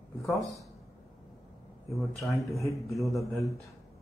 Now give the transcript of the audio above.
Because you were trying to hit below the belt.